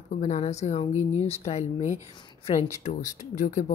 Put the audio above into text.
आपको बनाना सिखाऊंगी new style में French toast, जो कि।